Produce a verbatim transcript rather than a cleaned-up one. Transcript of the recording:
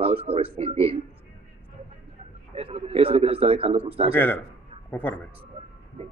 Correspondientes. Eso es lo que se está dejando constancia. Ok, conforme.